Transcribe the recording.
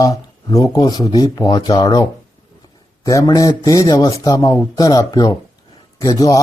લોકો સુધી પહોંચાડો. તેમણે તે જ અવસ્થામાં ઉત્તર આપ્યો કે જો.